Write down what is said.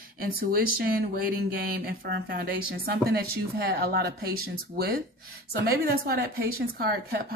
Intuition, waiting game, and firm foundation. Something that you've had a lot of patience with. So maybe that's why that patience card kept